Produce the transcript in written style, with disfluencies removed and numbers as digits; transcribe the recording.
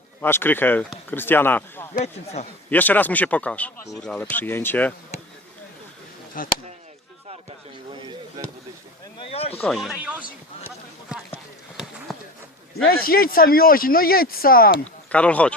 Masz krychę, Krystiana. Jeszcze raz mu się pokaż. Kurde, ale przyjęcie. Spokojnie. Jedź, jedź sam, Jozi, no jedź sam! Karol, chodź.